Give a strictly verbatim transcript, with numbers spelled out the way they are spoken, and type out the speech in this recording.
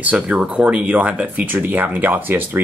So if you're recording, you don't have that feature that you have in the Galaxy S three.